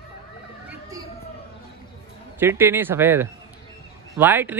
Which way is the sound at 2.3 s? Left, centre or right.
Centre.